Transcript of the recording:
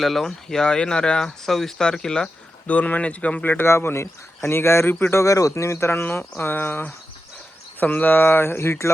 लावून या येणाऱ्या 26 तारखेला 2 महिन्याची कंप्लीट गाभण येईल. आणि गाय रिपीट वगैरे होत नाही मित्रांनो. समजा हिटला.